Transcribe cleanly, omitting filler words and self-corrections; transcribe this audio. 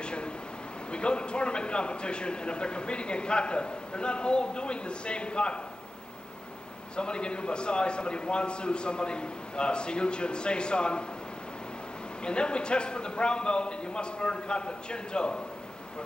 We go to tournament competition, and if they're competing in kata, they're not all doing the same kata. Somebody can do Basai, somebody Wansu, somebody Seiyunchin, Seisan. And then we test for the brown belt, and you must learn kata Chinto. For